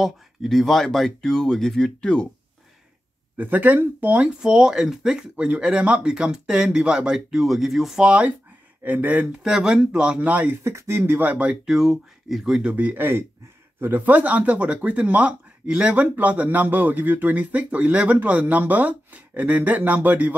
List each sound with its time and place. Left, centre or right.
0.0 s speech: centre
3.3 s speech: right
4.4 s speech: centre
8.1 s speech: centre
10.6 s speech: right
11.6 s speech: centre
12.9 s speech: right